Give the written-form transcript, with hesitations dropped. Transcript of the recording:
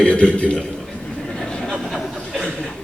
ಹೆದರ್ತೀರ.